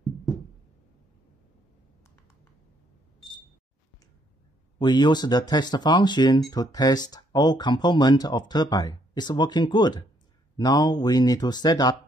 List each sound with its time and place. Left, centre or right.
4.7 s speech: centre